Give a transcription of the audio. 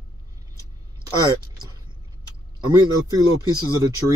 All right. I'm eating a few little pieces of the chorizo.